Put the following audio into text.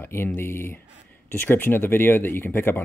in the description of the video that you can pick up on.